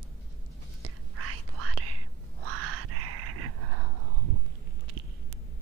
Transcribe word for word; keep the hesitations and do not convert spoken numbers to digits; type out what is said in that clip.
Right, water, water.